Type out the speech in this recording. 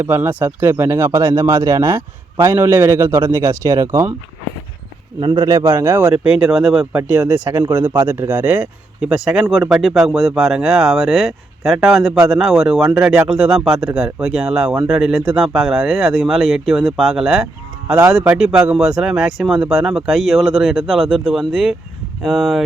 பண்ணலாம், சப்ஸ்கிரைப் பண்ணுங்கள். அப்போ தான் இந்த மாதிரியான பயனுள்ள வீடியோக்கள் தொடர்ந்து கஷ்டம் இருக்கும். நண்பர்களே பாருங்கள், ஒரு பெயிண்டர் வந்து பட்டியை வந்து செகண்ட் கோடு வந்து பார்த்துட்ருக்காரு. இப்போ செகண்ட் கோடு பட்டி பார்க்கும்போது பாருங்கள், அவர் கரெக்டாக வந்து பார்த்தோன்னா ஒரு 1.5 அடி அகலத்துக்கு தான் பார்த்துருக்காரு. ஓகேங்களா? 1.5 அடி லென்த்து தான் பார்க்குறாரு. அதுக்கு மேலே எட்டி வந்து பார்க்கல. அதாவது பட்டி பார்க்கும்போது சில மேக்ஸிமம் வந்து பார்த்தோன்னா நம்ம கை எவ்வளோ தூரம் எடுத்தோ அவ்வளோ தூரத்துக்கு வந்து.